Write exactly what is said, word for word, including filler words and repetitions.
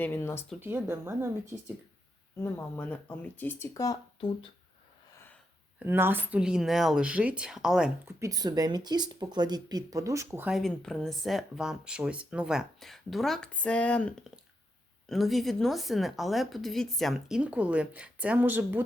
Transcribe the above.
Він у нас тут є, де в мене аметистик? Нема в мене аметистика тут. На столі не лежить, але купіть собі аметист, покладіть під подушку, хай він принесе вам щось нове. Дурак — це нові відносини, але подивіться, інколи це може бути.